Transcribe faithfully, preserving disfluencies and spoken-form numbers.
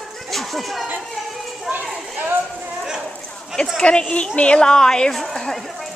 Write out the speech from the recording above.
It's gonna eat me alive.